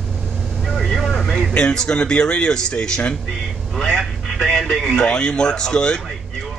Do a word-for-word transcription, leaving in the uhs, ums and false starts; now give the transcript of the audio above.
You're, you're amazing. And it's gonna be a radio station. The last standing Volume works good.